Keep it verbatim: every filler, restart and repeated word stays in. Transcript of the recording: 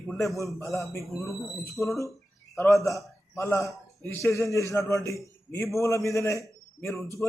ఉండే భూమి మళ్ళా మీకు ఉంచుకునుడు, తర్వాత మళ్ళా రిజిస్ట్రేషన్ చేసినటువంటి మీ భూముల మీదనే మీరు ఉంచుకొని.